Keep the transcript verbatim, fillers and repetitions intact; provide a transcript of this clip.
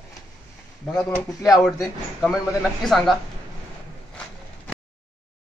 बघा, तुम्हाला कुठली आवडते कमेंटमध्ये नक्की सांगा.